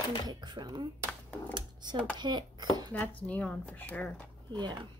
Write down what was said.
Can pick from. So pick. That's neon for sure. Yeah.